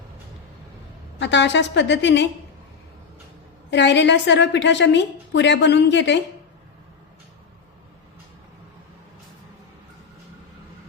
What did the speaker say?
आता अशाच पद्धतीने राहिलेल्या सर्व पिठाच्या मी पुऱ्या बनवून घेते.